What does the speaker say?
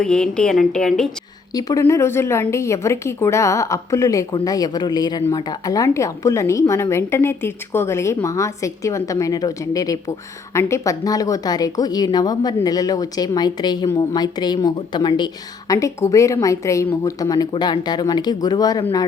ఏంటి అని అంటే అండి, ఇప్పుడున్న రోజుల్లో అండి ఎవరికి కూడా అప్పులు లేకుండా ఎవరు లేరనమాట. అలాంటి అప్పులని మనం వెంటనే తీర్చుకోగలిగే మహాశక్తివంతమైన రోజు అండి రేపు. అంటే 14వ తారీఖు ఈ నవంబర్ నెలలో వచ్చే మైత్రేయి ముహూర్తం అండి. అంటే కుబేర మైత్రేయి ముహూర్తం అని కూడా అంటారు. మనకి గురువారం నాడు.